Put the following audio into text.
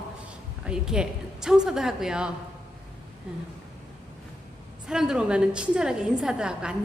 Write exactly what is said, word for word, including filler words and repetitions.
이렇게 청소도 하고요. 어, 사람들 오면은 친절하게 인사도 하고 안내.